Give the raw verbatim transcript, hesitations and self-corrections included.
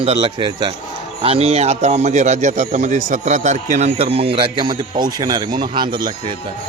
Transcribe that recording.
अंदाज लक्षात घ्यायचा. आणि आता म्हणजे राज्यात आता म्हणजे सतरा तारखेनंतर मग राज्यामध्ये पाऊस येणार आहे, म्हणून हा अंदाज लक्षात घ्यायचा.